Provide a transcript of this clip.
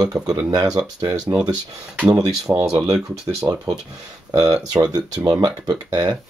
I've got a NAS upstairs. None of these files are local to this iPod, to my MacBook Air.